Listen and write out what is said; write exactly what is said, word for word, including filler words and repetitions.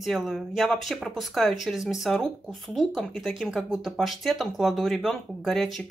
Делаю. Я вообще пропускаю через мясорубку с луком и таким как будто паштетом кладу ребенку к горячей.